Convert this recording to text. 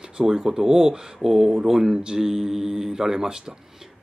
そういうことを論じられました。